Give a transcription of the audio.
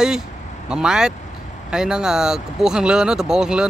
1ម៉ែត្រហើយនឹងកម្ពស់ខាងលើនោះដំបូលខាងលើ។